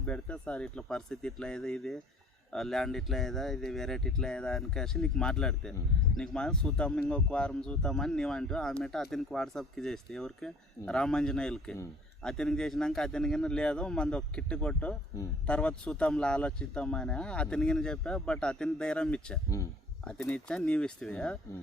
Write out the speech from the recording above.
పెడితే సార్ ఇట్లా పరిస్థితి ఇట్లా ఇది, ఇది ల్యాండ్ ఇట్లా ఏదా, ఇది వెరైటీ ఇట్లా ఏదా అని కాసి నీకు మాట్లాడితే నీకు మా చూద్దాం ఇంకొక వారం చూద్దామని నీవంటూ ఆమె అతనికి వాట్సాప్కి చేస్తే ఎవరికి రామాంజనేయులకి. అతనికి చేసినాక అతనికి లేదు మంది ఒక కిట్టు కొట్టు తర్వాత చూద్దాంలో ఆలోచిద్దామని అతనికి చెప్పా. బట్ అతని ధైర్యం ఇచ్చా, అతని ఇచ్చా నీవు ఇస్తే.